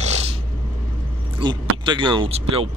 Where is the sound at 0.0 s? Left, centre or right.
Right.